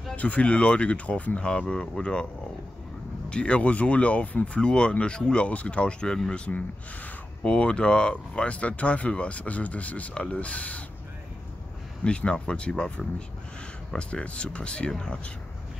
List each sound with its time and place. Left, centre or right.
0.1 s speech: left
3.3 s speech: centre
12.0 s speech: centre